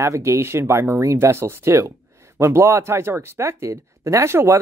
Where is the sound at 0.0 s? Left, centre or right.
Right.